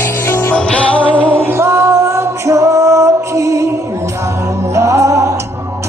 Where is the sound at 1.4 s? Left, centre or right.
Right.